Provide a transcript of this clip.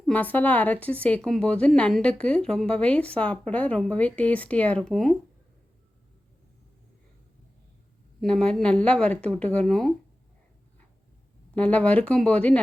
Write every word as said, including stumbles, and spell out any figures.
மசாலா அரைச்சி சேர்க்கும்போது நண்டுக்கு ரொம்பவே சாப்பிட ரொம்பவே டேஸ்டியாக இருக்கும். இந்த மாதிரி நல்லா வறுத்து விட்டுக்கணும். நல்லா வறுக்கும் போது.